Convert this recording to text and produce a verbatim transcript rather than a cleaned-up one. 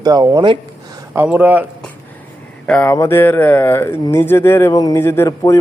তা অনেক আমরা আমাদের নিজেদের এবং নিজেদের পরিবার।